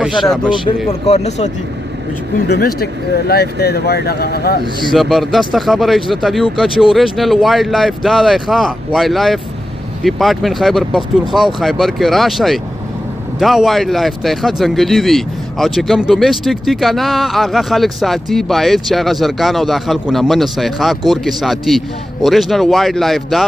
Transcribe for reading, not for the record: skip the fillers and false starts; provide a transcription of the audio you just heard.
سره دو بالکل کار نه ساتي، چې کوم ډومیسټک لایف ته د وایلډ هغه. زبردست خبره هجرت علي وکړه چې اوریجنل وایلډ لایف دا دی. ښه، وایلډ لایف ډپارټمنټ خیبر پښتونخوا او خیبر کې راشئ، دا وایلډ لایف ته ښه ځنګلي دي. او چې کوم ډومیسټک دي که نه، هغه خلک ساتي، باید چې هغه زرکان او دا خلکو نه منه سي، ښه کور کې ساتي. اوریجنل وایلډ لایف دا.